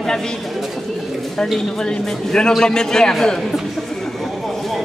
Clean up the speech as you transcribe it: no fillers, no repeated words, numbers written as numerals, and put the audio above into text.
Allez, nous va les mettre. De notre pierre.